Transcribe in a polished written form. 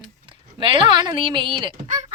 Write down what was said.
വെള്ളമാണ് നീ മെയിൻ.